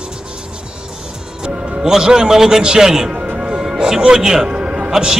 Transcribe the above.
Уважаемые луганчане, сегодня